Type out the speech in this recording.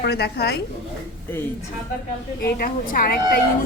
পরে দেখাই। এই যে। এটা হচ্ছে আরেকটা।